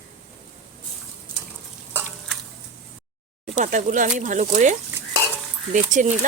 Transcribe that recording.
পাতাগুলো আমি ভালো করে বেছে নিলাম।